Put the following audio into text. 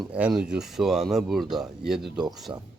En ucuz soğanı burada 7.90.